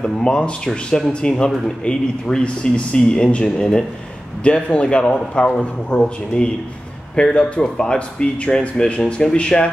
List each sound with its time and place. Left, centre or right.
0.0 s speech: centre